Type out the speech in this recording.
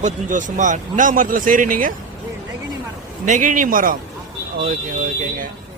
35 வருஷமா. என்ன மரத்தில் செய்கிறீங்க நீங்கள்? நெகிழி மரம். ஓகே ஓகேங்க.